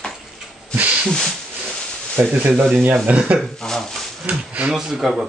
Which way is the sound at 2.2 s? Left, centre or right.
Right.